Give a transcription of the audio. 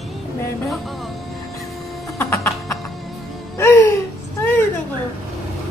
Bebe. Oo. Ay, nako.